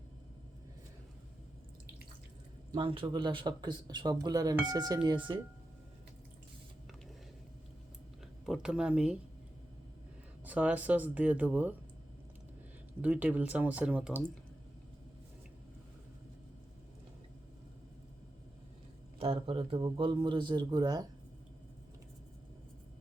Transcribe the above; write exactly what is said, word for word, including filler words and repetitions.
মাংসগুলো সব কিছু সবগুলোর আমি চেঁচে নিয়েছি। প্রথমে আমি সয়া সস দিয়ে দেবো দুই টেবিল চামচের মতন। তারপরে দেবো গোলমরিচের গুঁড়া।